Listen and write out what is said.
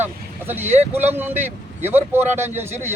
అసలు ఏ కులం నుండి ఎవరు పోరాటం చేసిరు?